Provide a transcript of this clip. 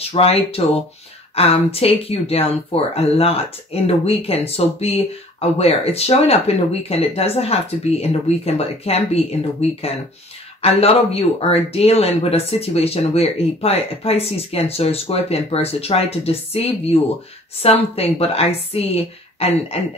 Try to take you down for a lot in the weekend. So be aware. It's showing up in the weekend. It doesn't have to be in the weekend, but it can be in the weekend. A lot of you are dealing with a situation where a Pisces, Cancer, Scorpion person tried to deceive you something, but I see, and